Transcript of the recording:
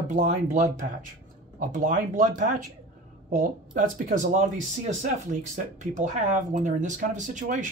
A blind blood patch. A blind blood patch? Well, that's because a lot of these CSF leaks that people have when they're in this kind of a situation.